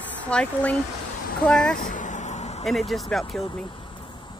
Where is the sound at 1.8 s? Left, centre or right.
Left.